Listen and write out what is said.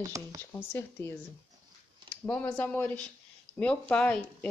Gente? Com certeza. Bom, meus amores, meu pai,